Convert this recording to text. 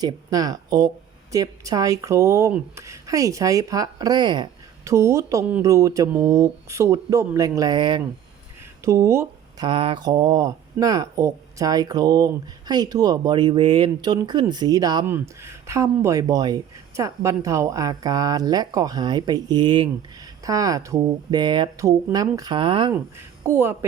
จ็บหน้าอก เจ็บชายโครง ให้ใช้พระแร่ ถูตรงรูจมูก สูดดมแรงๆ ถูทาคอ หน้าอกชายโครง ให้ทั่วบริเวณจนขึ้นสีดำ ทำบ่อยๆ จะบรรเทาอาการและก็หายไปเอง ถ้าถูกแดดถูกน้ำค้าง กลัว